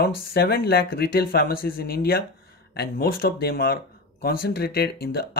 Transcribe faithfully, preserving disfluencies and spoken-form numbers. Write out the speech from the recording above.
Around seven lakh retail pharmacies in India, and most of them are concentrated in the